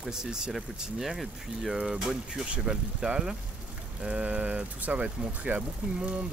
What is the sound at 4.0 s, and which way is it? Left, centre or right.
Speech, right.